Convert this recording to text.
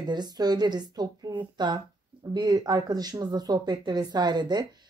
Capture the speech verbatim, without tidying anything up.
Ederiz, söyleriz toplulukta, bir arkadaşımızla sohbette vesairede.